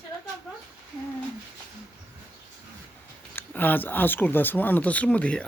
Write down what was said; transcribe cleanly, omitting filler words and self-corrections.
आज वृद्धाश्रम अनाथाश्रममध्ये.